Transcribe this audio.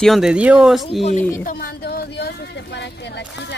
De Dios y mandó Dios para que la chila.